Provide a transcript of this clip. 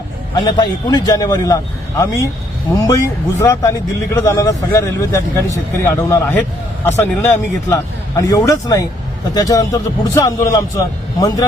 अन्यथा 19 जानेवारीला आम्ही मुंबई, गुजरात आणि दिल्लीकडे जाणाऱ्या सगळ्या रेल्वे त्या ठिकाणी शेतकरी अडवणार आहेत, असा निर्णय आम्ही घेतला. आणि एवढंच नाही तर त्याच्यानंतर पुढचं आंदोलन आमचं मंत्री.